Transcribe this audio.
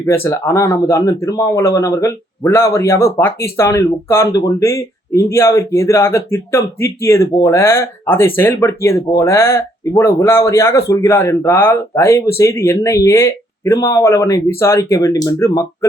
பேசல. ஆனா நமது அண்ணன் திருமாவளவன் அவர்கள் விலாவரியாக பாகிஸ்தானில் உட்கார்ந்து கொண்டு இந்தியாவிற்கு எதிராக திட்டம் தீட்டியது போல, அதை செயல்படுத்தியது போல இவ்வளவு விலாவரியாக சொல்கிறார் என்றால், தயவு செய்து என்னையே திருமாவளவனை விசாரிக்க வேண்டும் என்று மக்கள்.